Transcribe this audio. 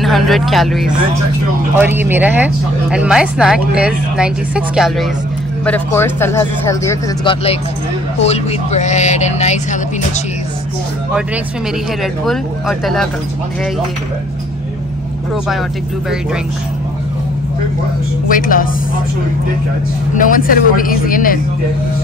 100 calories और ये मेरा है and my snack is 96 calories, but of course Talha's is healthier because it's got like whole wheat bread and nice jalapeno cheese. और drinks में मेरी है Red Bull और तलहा का है ये probiotic blueberry drink. Weight loss. No one said it would be easy, innit?